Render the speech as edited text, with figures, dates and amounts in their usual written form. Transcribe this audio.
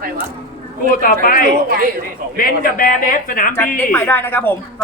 คู่ต่อไป เบนซ์กับแบร์เบฟสนาม จัด บี deck ใหม่ได้นะครับผม